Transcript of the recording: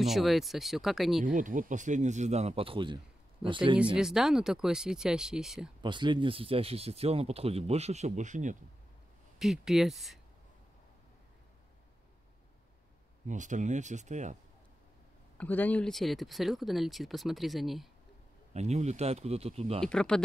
Улетучивается все. Как они... И вот последняя звезда на подходе. Ну, это не звезда, но такое светящееся. Последнее светящееся тело на подходе. Больше все, больше нету. Пипец. Ну, остальные все стоят. А куда они улетели? Ты посмотрел, куда она летит? Посмотри за ней. Они улетают куда-то туда. И пропадают.